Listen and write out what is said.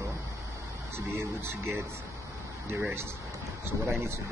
To be able to get the rest. So what I need to do